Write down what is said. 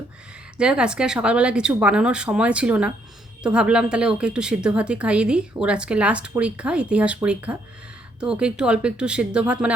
যাই হোক, আজকে আর সকালবেলা কিছু বানানোর সময় ছিল না, তো ভাবলাম তাহলে ওকে একটু সিদ্ধ ভাতই খাইয়ে দিই। ওর আজকে লাস্ট পরীক্ষা, ইতিহাস পরীক্ষা, তো ওকে একটু অল্প একটু সিদ্ধ ভাত, মানে।